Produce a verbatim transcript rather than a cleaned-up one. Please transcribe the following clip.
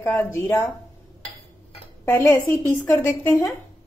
का जीरा। पहले ऐसे ही पीस कर देखते हैं।